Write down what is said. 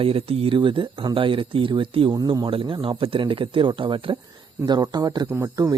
2020 2021 மாடலுங்க. 42 கத்தி ரொட்டாவேட்டர். இந்த ரொட்டாவேட்டருக்கு மட்டும்.